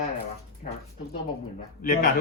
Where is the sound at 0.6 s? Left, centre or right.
Left.